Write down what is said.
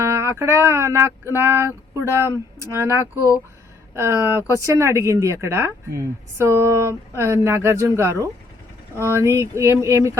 అక్కడ నాకు కూడా నాకు క్వశ్చన్ అడిగింది అక్కడ. సో నాగార్జున గారు, నీ ఏమి